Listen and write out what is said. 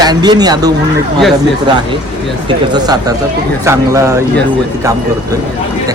कॅन्डियन यादव म्हणून एक माझा मित्र आहे तिकडचा सातारचा, खूप चांगला युट्यूबवरती काम करतोय.